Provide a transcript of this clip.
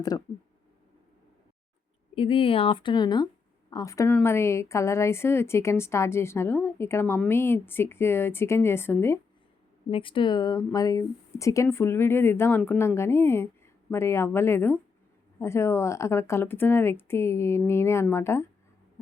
ఇది ఆఫ్టర్నూన్ మరి colour rice chicken start చేసినారు. ఇక్కడ మమ్మీ చికెన్ చేస్తుంది. నెక్స్ట్ మరి chicken full video తీద్దాం అనుకున్నాం కానీ మరి అవ్వలేదు. సో అక్కడ కలుపుతున్న వ్యక్తి నేనే అనమాట.